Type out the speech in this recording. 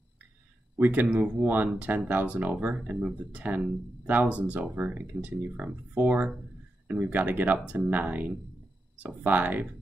We can move 1 10,000 over and move the 10 thousands over and continue from 4, and we've got to get up to 9. So 5,